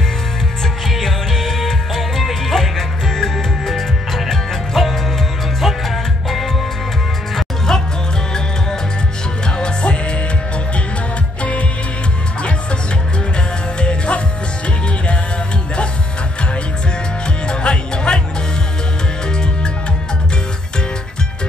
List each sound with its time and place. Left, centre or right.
0.8 s music: centre
9.6 s music: centre
13.7 s music: left
17.5 s music: centre